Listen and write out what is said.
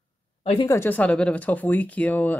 I think I just had a bit of a tough week, you know.